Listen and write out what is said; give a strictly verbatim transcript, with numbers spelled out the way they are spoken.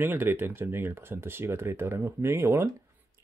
영 일 들어있다. 영 점 영일 퍼센트 C가 들어있다 그러면 분명히 이거는.